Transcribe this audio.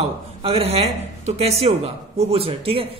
अगर है तो कैसे होगा वो पूछ रहे हैं, ठीक है।